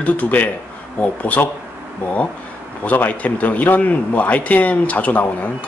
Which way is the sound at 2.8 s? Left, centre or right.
Left.